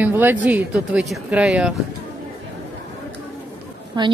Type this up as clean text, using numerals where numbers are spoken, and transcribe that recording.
Владеет тут в этих краях. Они